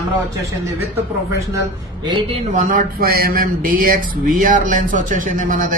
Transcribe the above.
Camera వచ్చేసింది with professional 18-105 mm DX VR lens వచ్చేసింది మన.